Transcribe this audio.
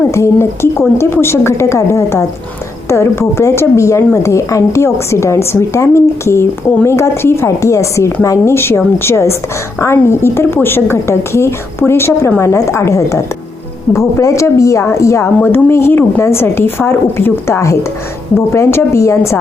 मध्ये नक्की कोणते पोषक घटक आढळतात? तर भोपळ्याच्या बियांमध्ये antioxidants, vitamin K, omega 3 fatty acid, magnesium, जस्त आणि इतर पोषक घटक हे पुरेशा प्रमाणात आढळतात. भोपळ्याच्या बिया या मधुमेही रुग्णांसाठी फार उपयुक्त आहेत. भोपळ्यांच्या बियांचा.